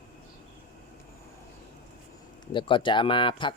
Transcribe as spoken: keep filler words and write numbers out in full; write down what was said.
แล้วก็จะมาพัก